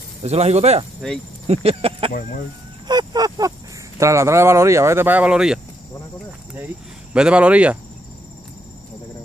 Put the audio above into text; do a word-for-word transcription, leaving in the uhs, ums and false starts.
¿Eso es la jicotea? Sí. Mueve, mueve. Tráela, tráela para la orilla, vete para allá para la orilla. Sí. Vete para la orilla. No te creo.